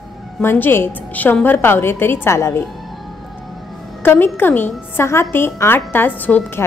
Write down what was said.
म्हणजेच 100 पावले तरी चालावे. कमीत कमी 6 ते 8 तास झोप घ्यावी.